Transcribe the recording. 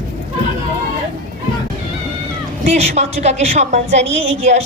দেশ মাতৃকাকে সম্মান জানিয়ে এগিয়ে।